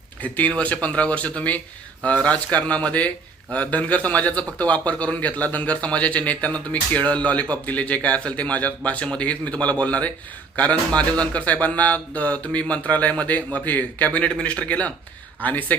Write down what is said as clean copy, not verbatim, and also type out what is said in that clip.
हे 3 वर्ष, 15 वर्ष तुम्ही राजकारणामध्ये धनगर समाजाचा फक्त वापर करून घेतला. धनगर समाजाच्या नेत्यांना तुम्ही केळं, लॉलीपॉप दिले, जे काय असेल ते माझ्या भाषेमध्ये हेच मी तुम्हाला बोलणार आहे. कारण महादेव जानकर साहेबांना तुम्ही मंत्रालयामध्ये कॅबिनेट मिनिस्टर केलं आणि.